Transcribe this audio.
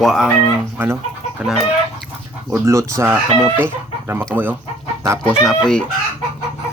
Ang ano kanang udlot sa kamote, rama kamoy oh. Tapos napoy.